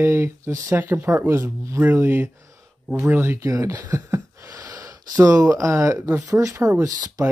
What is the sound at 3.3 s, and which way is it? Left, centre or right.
Speech, right.